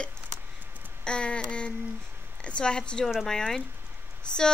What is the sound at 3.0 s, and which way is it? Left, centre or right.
Speech, centre.